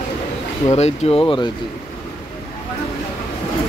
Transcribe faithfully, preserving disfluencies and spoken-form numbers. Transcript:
വെറൈറ്റിയോ variety.